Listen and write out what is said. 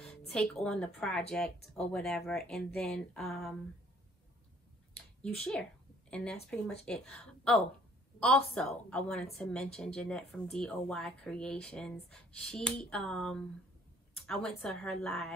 Take on the project or whatever, and then you share, and that's pretty much it. Oh, also, I wanted to mention Jeanette from DOY Creations. She, I went to her live.